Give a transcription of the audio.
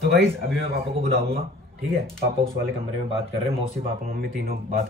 तो गाइज अभी मैं पापा को बुलाऊंगा, ठीक है। पापा उस वाले कमरे में बात कर रहे हैं, मौसी पापा मम्मी तीनों बात।